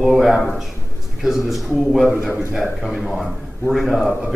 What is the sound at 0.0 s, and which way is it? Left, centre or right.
A man's voice, centre.